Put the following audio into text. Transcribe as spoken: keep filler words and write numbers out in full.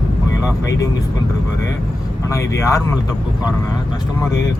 ஓகேங்களா? ஃப்ளைட்டையும் மிஸ் பண்ணிருப்பாரு. ஆனால் இது யார் மேலே தப்பு பாருங்கள். கஸ்டமரு.